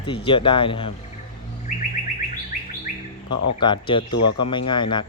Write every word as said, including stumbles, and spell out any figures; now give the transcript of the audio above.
ที่เยอะได้นะครับ เพราะโอกาสเจอตัวก็ไม่ง่ายนัก